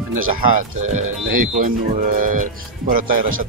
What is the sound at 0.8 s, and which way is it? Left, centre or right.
Speech, centre.